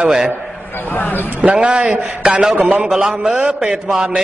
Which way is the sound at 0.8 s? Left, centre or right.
Left.